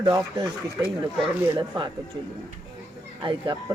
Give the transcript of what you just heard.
Doctors கிட்ட இந்த குழந்தைகளை பார்க்க சொல்லுவோம். அதுக்கப்புறம்.